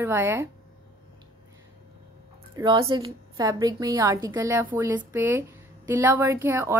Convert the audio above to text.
करवाया है। Raw silk fabric में ये आर्टिकल है, फुल इस पे तिल्ला वर्क है और।